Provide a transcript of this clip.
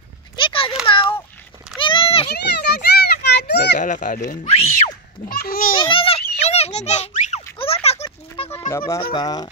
Ini kalau mau. Nih, ini nggak galak, Adun. Nggak galak, Adun. Nih. Nih. Gua takut. Nggak apa-apa.